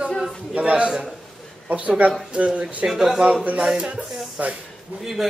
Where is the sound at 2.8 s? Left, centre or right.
Centre.